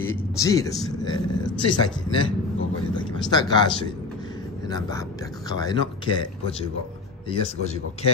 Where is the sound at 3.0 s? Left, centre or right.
Centre.